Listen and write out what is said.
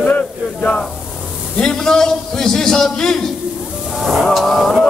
Ύμνος Χρυσής Αυγής.